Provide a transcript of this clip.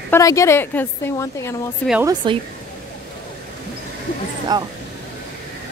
But I get it, because they want the animals to be able to sleep. So.